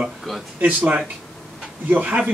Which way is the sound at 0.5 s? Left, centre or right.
Right.